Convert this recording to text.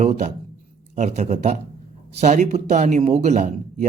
होतात. अर्थकथा: सारीपुत्ता आणि मोगलान. या.